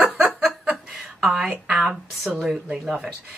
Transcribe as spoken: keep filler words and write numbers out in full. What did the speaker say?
I absolutely love it.